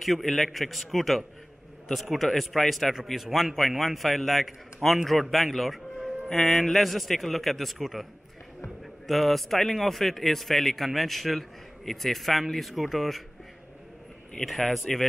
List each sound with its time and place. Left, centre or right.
0.0 s speech: centre
14.4 s speech: centre